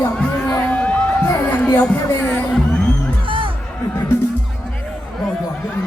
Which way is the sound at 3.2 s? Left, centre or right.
Right.